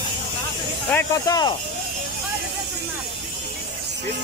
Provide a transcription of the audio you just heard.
এই কত?